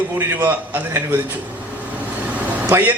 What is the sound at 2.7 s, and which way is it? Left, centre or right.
Speech, right.